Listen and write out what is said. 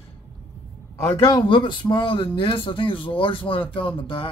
I got a little bit smaller than this. I think it's the largest one I found in the back.